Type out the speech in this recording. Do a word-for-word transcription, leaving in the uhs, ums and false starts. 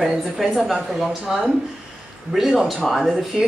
Friends and friends I've known for a long time, really long time. There's a few.